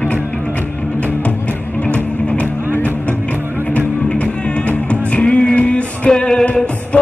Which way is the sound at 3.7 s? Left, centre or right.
Left.